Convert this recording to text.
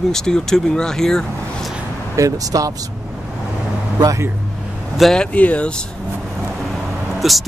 Steel tubing right here, and it stops right here. That is the